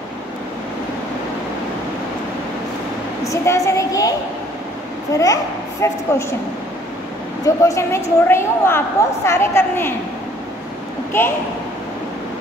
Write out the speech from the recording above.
इसी तरह से देखिए फिर है फिफ्थ क्वेश्चन। जो क्वेश्चन मैं छोड़ रही हूँ वो आपको सारे करने हैं, ओके।